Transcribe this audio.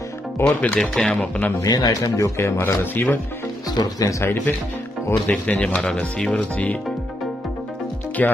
और फिर देखते हैं हम अपना मेन आइटम जो कि हमारा रिसीवर, इसको रखते हैं साइड पे और देखते हैं जी हमारा रिसीवर जी क्या।